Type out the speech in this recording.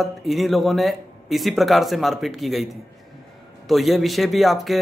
इन्हीं लोगों ने इसी प्रकार से मारपीट की गई थी। तो ये विषय भी आपके।